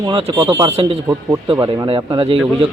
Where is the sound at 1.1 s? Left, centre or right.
Centre.